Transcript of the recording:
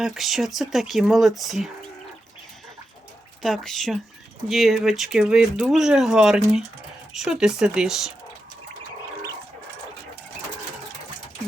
Так що це такі молодці. Так що, дівочки, ви дуже гарні. Що ти сидиш?